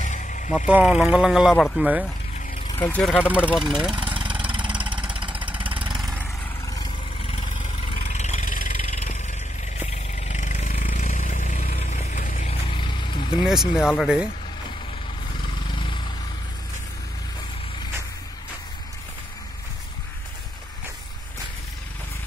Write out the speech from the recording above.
మొత్తం లొంగ లొంగల్లా పడుతుంది, కల్చర్ అడ్డం పడిపోతుంది. దున్నేసింది ఆల్రెడీ.